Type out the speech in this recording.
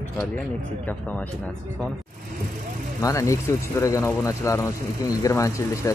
Chiqarilgan Nexia 2 avtomashinasi. Mana Nexia 3 so'ragan obunachilarimiz uchun 2020-yilda ishlab.